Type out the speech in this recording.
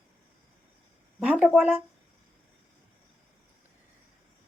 भामटं Cola.